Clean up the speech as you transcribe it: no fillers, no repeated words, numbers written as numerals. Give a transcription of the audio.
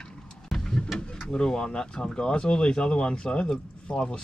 Little one that time, guys. All these other ones though, the 5 or